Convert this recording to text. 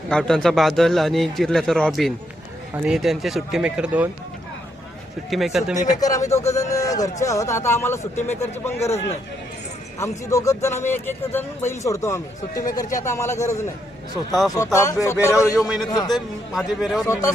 गावठाणचा बादल आणि जिरल्याचा रॉबिन आणि त्यांचे सुट्टी मेकर दोन सुट्टी मेकर तुम्ही. सुट्टी मेकर आम्ही दोघ जण घरचे आहोत. आता आम्हाला सुट्टी मेकरची पण गरज नाही. आमची दोघच जण, आम्ही एक एक जण बैल सोडतो आम्ही. सुट्टी मेकरची आता आम्हाला गरज नाही. स्वतः स्वतः बेऱ्यावर यो मेहनत करते, माझ्या बेऱ्यावर. स्वतः.